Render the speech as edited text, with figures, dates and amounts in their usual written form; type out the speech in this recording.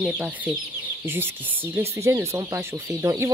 N'est pas fait jusqu'ici. Les sujets ne sont pas chauffés. Donc, ils vont